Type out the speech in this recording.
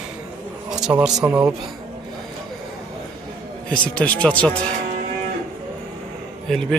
Акчалар саналып, эсептешип жатышат. 55.